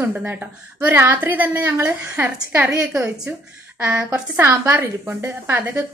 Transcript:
കൊണ്ടുവന്നു കേട്ടോ. അപ്പോൾ രാത്രി തന്നെ ഞങ്ങൾ ഇറച്ചി കറിയൊക്കെ വെച്ചു. കുറച്ച് സാമ്പാർ ഇരിപ്പുണ്ട്. അപ്പൊ അതൊക്കെ.